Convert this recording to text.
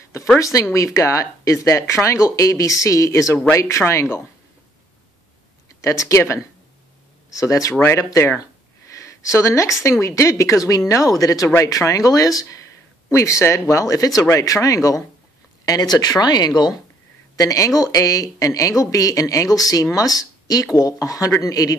The first thing we've got is that triangle ABC is a right triangle. That's given. So that's right up there. So the next thing we did, because we know that it's a right triangle, is we've said, well, if it's a right triangle and it's a triangle, then angle A and angle B and angle C must equal 180